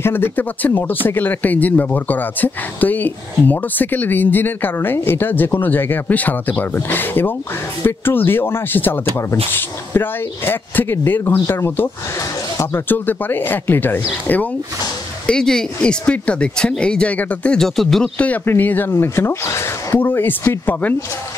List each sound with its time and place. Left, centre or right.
0.0 s speech: left
15.2 s speech: centre
18.1 s speech: centre